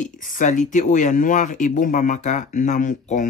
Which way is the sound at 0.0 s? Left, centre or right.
Left.